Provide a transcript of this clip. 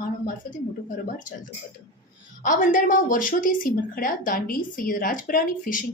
મારફતે મોટો કારોબાર ચાલતો હતો. આ બંદરમાં વર્ષોથી સીમખડા, દાંડી, સૈયદ રાજપરાની ફિશિંગ.